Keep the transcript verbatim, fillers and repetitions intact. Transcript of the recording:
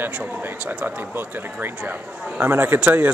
Debates. I thought they both did a great job. I mean, I could tell you.